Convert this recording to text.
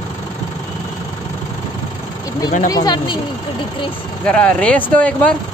It may increase or may decrease. जरा race दो एक बार।